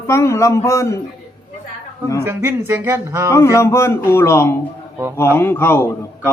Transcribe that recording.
ฟังลำเพลิน ฟังเสียงพิณเสียงแคน ฟังลำเพลินอูหลองของเขาเก่า